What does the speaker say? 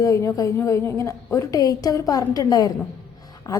കഴിഞ്ഞു കഴിഞ്ഞു കഴിഞ്ഞു ഇങ്ങനെ ഒരു ഡേറ്റ് അവർ പറഞ്ഞിട്ടുണ്ടായിരുന്നു.